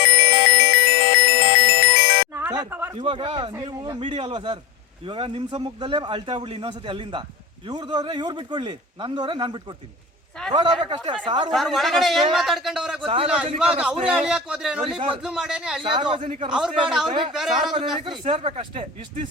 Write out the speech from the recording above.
Sir, ಇವಾಗ ನೀವು media ಅಲ್ವಾ ಸರ್? ಇವಾಗ ನಿಮ್ಮ ಸಮ್ಮುಖದಲ್ಲೇ ಅಳ್ತಾ ಬಿಡ್ಲಿ ಇನ್ನೊಂದ್ಸತಿ. ಅಲ್ಲಿಂದ ಇವ್ರದವ್ರೆ ಇವ್ರು ಬಿಟ್ಕೊಡ್ಲಿ, ನಂದವ್ರೆ ನಾನು ಬಿಟ್ಕೊಡ್ತೀನಿ. ರೋಡ್ ಆಗ್ಬೇಕಷ್ಟೇ. ಸರ್, ಒಳಗಡೆ ಏನ್ ಮಾತಾಡ್ಕೊಂಡವ್ರ ಗೊತ್ತಿಲ್ಲ. ಇವಾಗ ಅವ್ರೇ ಅಳಿಯಕ್ ಹೋದ್ರೆ ನೋಡಿ, ಬದ್ಲು ಮಾಡೇನೆ ಅಳಿಯೋದು. ಅವ್ರು ಸಾರ್ವಜನಿಕ ರಸ್ತೆ ಬೇಡ, ಅವ್ರು ಬಿಟ್ಟು ಬೇರೆ ಯಾರಾದ್ರೂ ಸಾರ್ವಜನಿಕರು ಸೇರ್ಬೇಕಷ್ಟೇ. ಇಷ್ಟು.